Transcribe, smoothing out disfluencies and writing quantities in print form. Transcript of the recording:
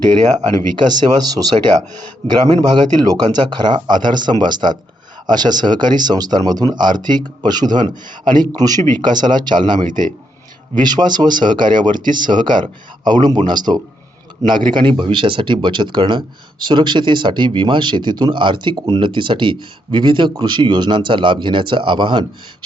डेऱ्या आणि विकास सेवा सोसायट्या ग्रामीण भागातील लोकांचा खरा आधारस्तंभ असतात. अशा सहकारी संस्थांमधून आर्थिक, पशुधन आणि कृषी विकासाला चालना मिळते. विश्वास व सहकार्यावरती सहकार अवलंबून असतो. नागरिकांनी भविष्यासाठी बचत करणं, सुरक्षतेसाठी विमा, शेतीतून आर्थिक उन्नतीसाठी विविध कृषी योजनांचा लाभ घेण्याचं आवाहन.